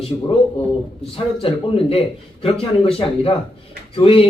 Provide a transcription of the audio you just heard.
방식으로 사역자를 뽑는데 그렇게 하는 것이 아니라 교회에